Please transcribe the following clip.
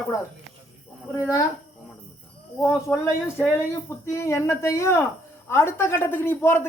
கூடாது, புரியுதா? உன் சொல்லையும் செயலையும் புத்தியும் எண்ணத்தையும் அடுத்த கட்டத்துக்கு நீ போறதுக்கு.